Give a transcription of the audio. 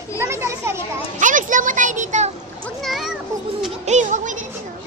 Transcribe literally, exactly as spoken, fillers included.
Di ba may teleserye ka? Ay, mag-slow mo tayo dito. Wag na, mapupuno yan. Uy, wag mo i-delete yun, oh.